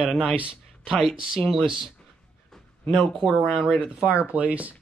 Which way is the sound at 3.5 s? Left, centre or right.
Centre.